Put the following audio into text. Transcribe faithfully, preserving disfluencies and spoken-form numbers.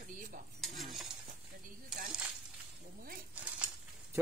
ดีบอกก็ดีคือกันบ่เมื่อย